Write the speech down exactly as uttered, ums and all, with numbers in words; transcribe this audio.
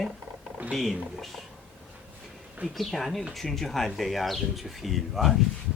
Been'dir. İki tane üçüncü halde yardımcı fiil var.